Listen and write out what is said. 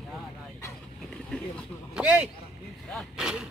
Okay.